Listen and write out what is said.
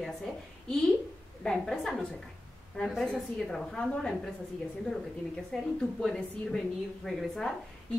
Hace y la empresa no se cae. La empresa sigue trabajando, la empresa sigue haciendo lo que tiene que hacer y tú puedes ir, venir, regresar y